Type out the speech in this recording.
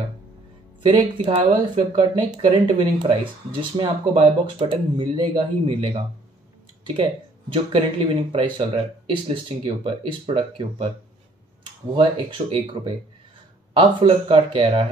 फिर एक दिखाया हुआ है फ्लिपकार्ट ने current winning price, जिसमें आपको buy box button मिलेगा ही मिलेगा, ठीक है। जो currently winning price चल रहा है इस लिस्टिंग के ऊपर, इस प्रोडक्ट के ऊपर, वो है 101 रुपये। अब फ्लिपकार्ट कह रहा है।